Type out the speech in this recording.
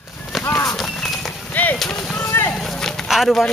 Aduh, Bang.